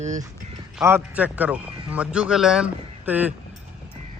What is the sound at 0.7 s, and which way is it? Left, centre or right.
A man's voice, centre.